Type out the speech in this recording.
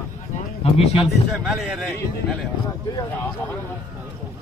Officials.